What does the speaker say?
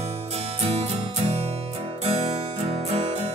(no speech)